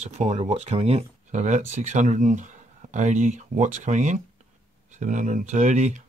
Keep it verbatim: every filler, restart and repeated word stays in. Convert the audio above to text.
So four hundred watts coming in. So about six hundred and eighty watts coming in, seven hundred and thirty.